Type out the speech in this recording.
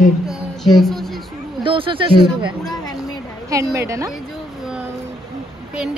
200 से शुरू है। 200 से शुरू है। पूरा हैंडमेड है। हैंडमेड है ना? ये जो।